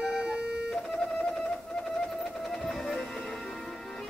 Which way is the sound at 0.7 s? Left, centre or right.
Centre.